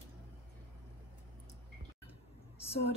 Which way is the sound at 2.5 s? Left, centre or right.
Centre.